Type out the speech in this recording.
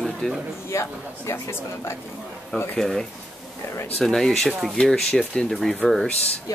Do? Yeah, she's gonna back in. Okay. So now you shift the gear shift into reverse.